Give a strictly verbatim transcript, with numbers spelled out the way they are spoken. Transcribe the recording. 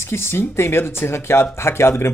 Que sim, tem medo de ser hackeado, hackeado.